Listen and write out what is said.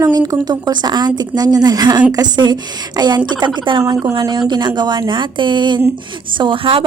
Tanungin kung tungkol saan, tignan nyo na lang kasi ayan, kitang-kita naman kung ano yung ginagawa natin. So, habang